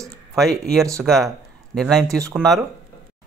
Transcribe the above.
5 ఇయర్స్గా నిర్ణయం తీసుకున్నారు.